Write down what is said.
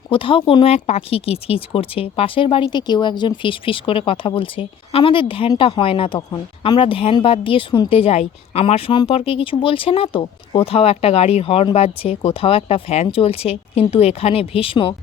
কোথাও কোনো এক পাখি কিচকিচ করছে, পাশের বাড়িতে কেউ একজন ফিসফিস করে কথা বলছে। আমাদের ধ্যানটা হয় না তখন। আমরা ধ্যান বাদ দিয়ে শুনতে যাই, আমার সম্পর্কে কিছু বলছে না তো। কোথাও একটা গাড়ির হর্ন বাজছে, কোথাও একটা ফ্যান চলছে। কিন্তু এখানে ভীষ্ম।